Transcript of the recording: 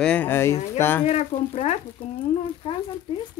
Ahí está. Yo quiero comprar, pues como uno alcanza el pisto.